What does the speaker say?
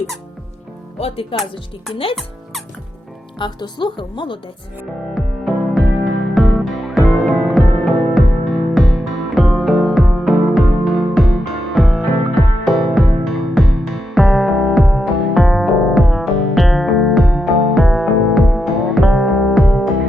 От і казочки кінець, а хто слухав, молодець.